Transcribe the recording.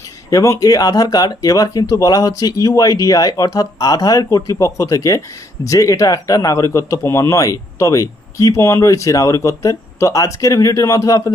এবং এই আধার কার্ড এবার কিন্তু বলা হচ্ছে ইউআইডিএআই অর্থাৎ আধারের কর্তৃপক্ষ থেকে যে এটা একটা নাগরিকত্ব প্রমাণ নয়। তবে কি প্রমাণ রয়েছে নাগরিকত্বের, তো আজকের ভিডিওটির মাধ্যমে আপনাদের।